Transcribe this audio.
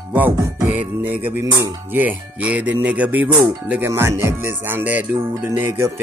Whoa, yeah, the nigga be mean. Yeah, the nigga be rude. Look at my necklace, I'm that dude, the nigga.